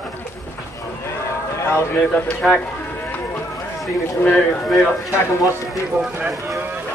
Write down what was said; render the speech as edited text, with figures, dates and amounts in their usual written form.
Cars moved up the track. See me to move up the track and watch the people.